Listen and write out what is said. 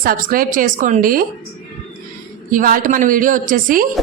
Subscribe చేసుకోండి. ఇవాళ మన వీడియో వచ్చేసి.